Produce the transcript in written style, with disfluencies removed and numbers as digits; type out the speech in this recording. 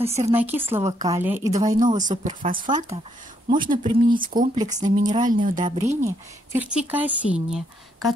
Сернокислого калия и двойного суперфосфата можно применить комплексное минеральное удобрение «Фертика осенняя»,